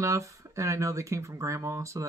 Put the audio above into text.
Enough, and I know they came from Grandma, so